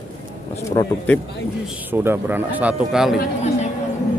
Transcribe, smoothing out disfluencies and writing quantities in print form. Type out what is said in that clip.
Masih produktif, sudah beranak satu kali.